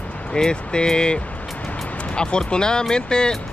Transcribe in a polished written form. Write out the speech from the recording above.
Afortunadamente.